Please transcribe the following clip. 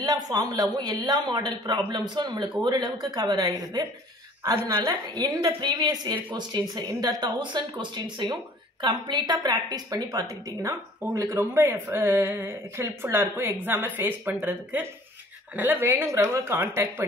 எல்லா ஃபார்முலாவும் எல்லா மாடல் ப்ராப்ளம்ஸும் நம்மளுக்கு ஓரளவுக்கு கவர் ஆயிடுது. அதனால இந்த previous year questions, இந்த 1000 கொஸ்டின்ஸையும் கம்ப்ளீட்டாக ப்ராக்டிஸ் பண்ணி பார்த்துக்கிட்டிங்கன்னா உங்களுக்கு ரொம்ப ஹெல்ப்ஃபுல்லாக இருக்கும் எக்ஸாமை ஃபேஸ் பண்ணுறதுக்கு. அதனால் வேணுங்கிறவங்க கான்டாக்ட் பண்ணி.